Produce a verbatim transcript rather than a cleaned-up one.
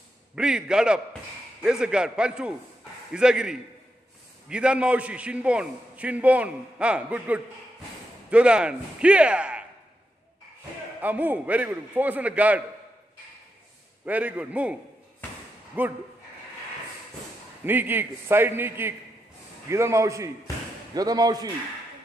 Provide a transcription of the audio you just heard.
Breathe, guard up. Raise the guard. Punch two. Izagiri. Gidan Mawashi, shin bone, shin bone. Ah, good, good. Jodan. Here. Ah, move. Very good. Focus on the guard. Very good. Move. Good. Knee kick, side knee kick. Gidan Mawashi. Jodan Mawashi.